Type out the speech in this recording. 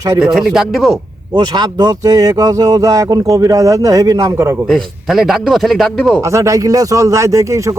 সারি ছেলে ডাক দিব। ও সাপ ধরছে, এ করছে, ও যা এখন কবিরাজ আছে না, হেভি নাম করা কবিরাজ। তাহলে ডাক দিব, ছেলে ডাক দিব। আচ্ছা ডাইকিলে চল যাই দেখি।